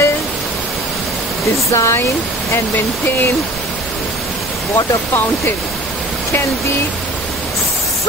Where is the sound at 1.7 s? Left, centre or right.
Left.